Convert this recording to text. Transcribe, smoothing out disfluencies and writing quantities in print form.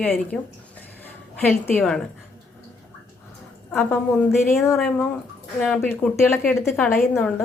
ആയിരിക്കും, ഹെൽത്തിയുമാണ്. അപ്പം മുന്തിരി എന്ന് പറയുമ്പം കുട്ടികളൊക്കെ എടുത്ത് കളയുന്നുണ്ട്.